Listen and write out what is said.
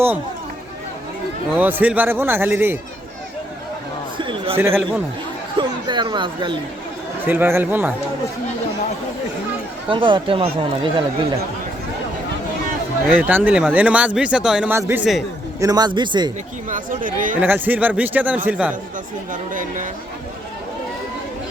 কম। ও সিলভারে পোনা খালি রে, সিলভার খালি পোনা, মাছ খালি, সিলভার খালি পোনা। 50,000 টাকা মাছ হবে না, বেচালে 2 লাখ। এই টান দিলে মাছ, এনে মাছ ভিড়ছে তো, এনে মাছ ভিড়ছে, এনে মাছ ভিড়ছে। কি মাছ ওঠে রে? এনে খালি সিলভার 20 টাকা দামের সিলভার। সিলভার ওঠে না।